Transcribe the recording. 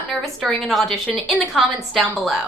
Nervous during an audition in the comments down below.